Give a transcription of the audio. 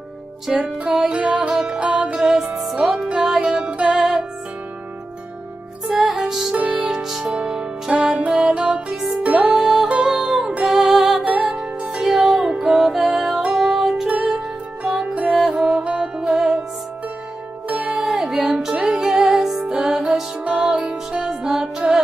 Cierpka jak agrest, słodka jak bez. Chcę śnić czarne loki splątane, fiołkowe oczy, mokre od łez. Nie wiem, czy jesteś moim przeznaczeniem.